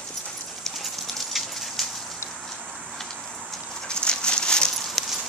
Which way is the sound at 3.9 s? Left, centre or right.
Left.